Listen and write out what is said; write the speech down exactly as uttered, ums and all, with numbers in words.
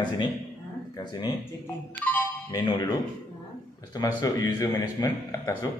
Sini. Tekan sini. Menu dulu. Lepas tu masuk user management atas tu.